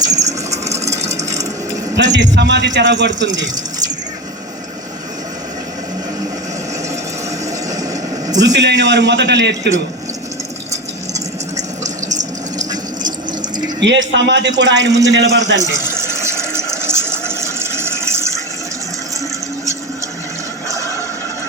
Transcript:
ప్రతి సమాధి తెరవబడుతుంది. మృతులైన వారు మొదట లేతురు. ఏ సమాధి కూడా ఆయన ముందు నిలబడదండి.